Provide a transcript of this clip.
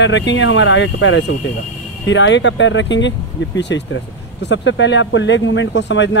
पैर रखेंगे हमारा आगे का पैर ऐसे उठेगा, फिर आगे का पैर रखेंगे ये पीछे इस तरह से। तो सबसे पहले आपको लेग मूवमेंट को समझना।